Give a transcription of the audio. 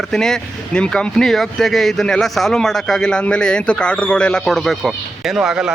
ಬರ್ತೀನಿ. ನಿಮ್ಮ ಕಂಪ್ನಿ ಯೋಗ್ಯತೆಗೆ ಇದನ್ನೆಲ್ಲ ಸಾಲ್ವ್ ಮಾಡೋಕ್ಕಾಗಿಲ್ಲ ಅಂದಮೇಲೆ ಏಂತಕ್ಕೆ ಆರ್ಡ್ರುಗಳೆಲ್ಲ ಕೊಡಬೇಕು? ಏನೂ ಆಗಲ್ಲ.